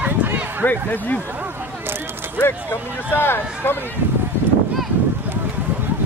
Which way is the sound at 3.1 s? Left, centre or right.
Left.